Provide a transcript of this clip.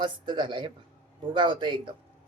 मस्त झाला हे पहा, भुगा होतो एकदम.